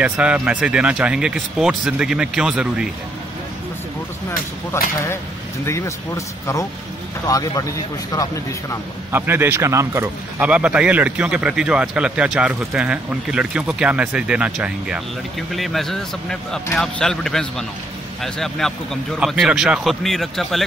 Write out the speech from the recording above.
ऐसा मैसेज देना चाहेंगे कि स्पोर्ट्स जिंदगी में क्यों जरूरी है? स्पोर्ट्स में स्पोर्ट अच्छा है, जिंदगी में स्पोर्ट्स करो तो आगे बढ़ने की कोशिश करो, अपने देश का नाम करो। अपने देश का नाम करो। अब आप बताइए, लड़कियों के प्रति जो आजकल अत्याचार होते हैं, उनकी लड़कियों को क्या मैसेज देना चाहेंगे आप? लड़कियों के लिए मैसेज है, अपने आप सेल्फ डिफेंस बनो, ऐसे अपने आप को कमजोर मत समझो, अपनी रक्षा खुद। अपनी रक्षा पहले।